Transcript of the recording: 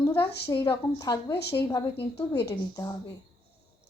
বন্ধুরা, সেই রকম থাকবে, সেইভাবে কিন্তু বেটে নিতে হবে।